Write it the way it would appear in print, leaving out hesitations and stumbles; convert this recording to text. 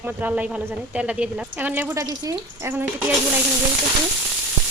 একমাত্র আল্লাহই ভালো জানে। তেলটা দিয়ে দিলাম, এখন লেবুটা দিছি, এখন হচ্ছে পেঁয়াজগুলো এখানে দিয়ে দিতেছি।